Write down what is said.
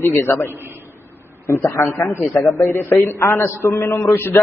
Keessa ba'i. Imtihaan kaan keessa gabba jedhe. فإن آنستم منهم رشدا.